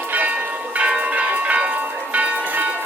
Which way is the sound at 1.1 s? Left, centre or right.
Right.